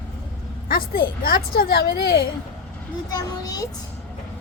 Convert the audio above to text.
আস্তে, গাছটা যাবে রে। দুটা মরিচ।